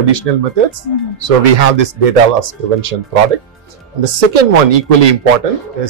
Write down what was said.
Traditional methods. So we have this data loss prevention product. And the second one, equally important, is